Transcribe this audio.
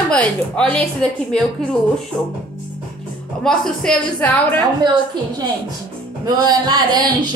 Tamanho. Olha esse daqui meu, que luxo. Mostra o seu, Isaura. Olha o meu aqui, gente. Meu é laranja.